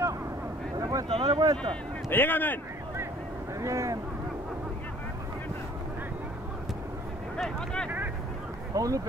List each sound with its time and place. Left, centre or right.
0.7 s a sound: right
1.3 s speech: right
2.0 s speech: left
3.6 s speech: right
7.3 s speech: centre
8.7 s speech: right